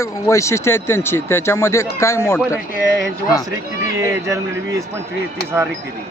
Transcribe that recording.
वैशिष्ट्य आहेत त्यांची, त्याच्यामध्ये काय मोडतं? क्वालिटी आहे ह्यांची. वासरी किती जनरली 20, 25, 30 हजार विकते ती.